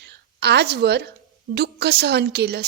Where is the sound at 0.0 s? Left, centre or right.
Right.